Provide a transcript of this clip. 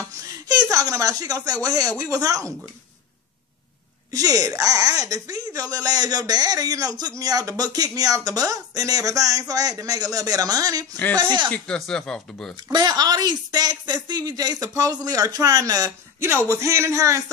He's talking about she gonna say, well, hell, we was hungry. Shit, I had to feed your little ass. Your daddy, you know, took me off the bus, kicked me off the bus and everything, so I had to make a little bit of money. And she kicked herself off the bus. But hell, all these stacks that Stevie J supposedly are trying to, you know, was handing her and